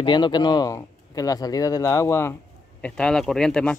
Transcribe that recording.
Viendo que no, que la salida del agua está la corriente más.